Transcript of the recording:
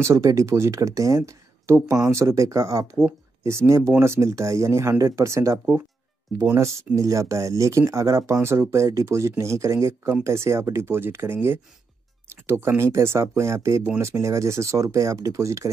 500 रुपये डिपॉजिट करते हैं तो 500 रुपये का आपको इसमें बोनस मिलता है, यानी 100% आपको बोनस मिल जाता है। लेकिन अगर आप 500 रुपये डिपॉजिट नहीं करेंगे, कम पैसे आप डिपॉजिट करेंगे तो कम ही पैसा आपको यहाँ पे बोनस मिलेगा। जैसे 100 रुपये आप डिपॉजिट करेंगे।